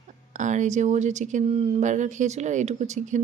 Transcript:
আর এই যে ও যে চিকেন বার্গার খেয়েছিল, এইটুকু চিকেন।